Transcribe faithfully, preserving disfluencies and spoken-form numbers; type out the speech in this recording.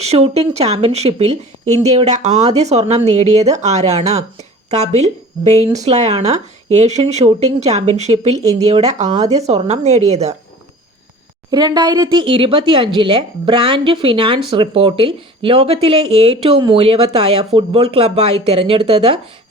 Shooting ചാമ്പ്യൻഷിപ്പിൽ ഇന്ത്യയുടെ ആദ്യ സ്വർണം നേടിയത് ആരാണ്? കപിൽ ബെയിൻസ്ലയാണ് ഏഷ്യൻ ഷൂട്ടിംഗ് ചാമ്പ്യൻഷിപ്പിൽ ഇന്ത്യയുടെ ആദ്യ സ്വർണം നേടിയത്. രണ്ടായിരത്തി ഇരുപത്തി അഞ്ചിലെ ബ്രാൻഡ് ഫിനാൻസ് റിപ്പോർട്ടിൽ ലോകത്തിലെ ഏറ്റവും മൂല്യവത്തായ ഫുട്ബോൾ ക്ലബ്ബായി തിരഞ്ഞെടുത്തത്?